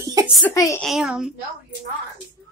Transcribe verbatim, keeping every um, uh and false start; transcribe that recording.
Yes, I am. No, you're not.